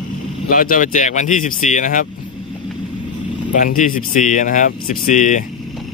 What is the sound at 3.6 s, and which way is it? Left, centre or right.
Speech, left.